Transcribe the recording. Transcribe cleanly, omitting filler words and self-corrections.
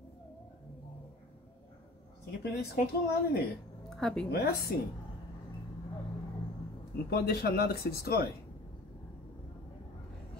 Tem que aprender a se controlar, Nenê. Rabinho. Não é assim. Não pode deixar nada que se destrói.